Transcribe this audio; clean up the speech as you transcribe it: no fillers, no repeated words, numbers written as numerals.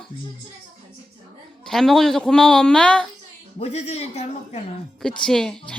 잘 먹어줘서 고마워, 엄마. 모제들이 잘 먹잖아. 그치. 잘.